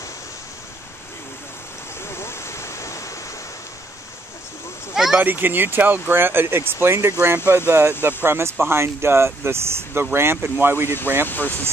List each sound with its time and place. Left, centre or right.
2.0 s waterfall: left
4.9 s speech: centre
5.2 s speech: right
11.2 s speech: left